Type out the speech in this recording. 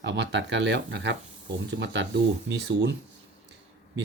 เอามาตัดกันแล้วนะครับ ผมจะมาตัดดูมี0มี